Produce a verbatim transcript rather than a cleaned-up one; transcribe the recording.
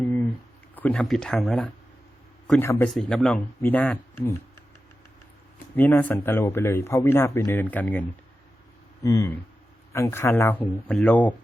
คุณทำผิดทางแล้วล่ะ คุณทำไปสิรับรองวินาศนี่ วินาศสันตโลไปเลย เพราะวินาศเป็นในเรื่องการเงิน อืม อังคารราหูมันโลภ